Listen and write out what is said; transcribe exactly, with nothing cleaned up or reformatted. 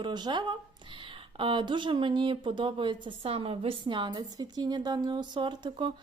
Рожева. Дуже мені подобається саме весняне цвітіння даного сортику.